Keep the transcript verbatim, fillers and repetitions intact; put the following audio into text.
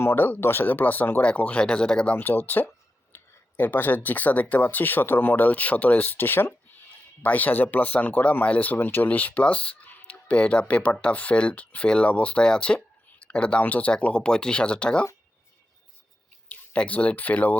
Model, দশ হাজার plus run করে, এক লক্ষ ষাট হাজার টাকা দাম চাওয়া হচ্ছে। এর পাশে জিক্সার দেখতে পাচ্ছি, সতেরো মডেল, সতেরো রেজিস্ট্রেশন, বাইশ হাজার প্লাস রান করা, মাইলেজ পাবেন চল্লিশ প্লাস। এটা পেপারটা ফেল ফেল অবস্থায় আছে। এটা দাম হচ্ছে এক লক্ষ পঁয়ত্রিশ হাজার টাকা, tax valid fail অবস্থায়।